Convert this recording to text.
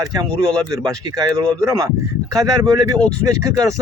Erken vuruyor olabilir. Başka hikayeler olabilir ama kader böyle bir 35-40 arasında.